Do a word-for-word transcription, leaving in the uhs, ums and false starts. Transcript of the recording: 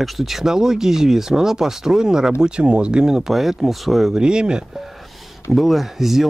Так что технология известна, она построена на работе мозга. Именно поэтому в свое время было сделано